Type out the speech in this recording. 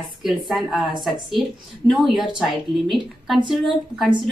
Skills and succeed. Know your child limit. Consider.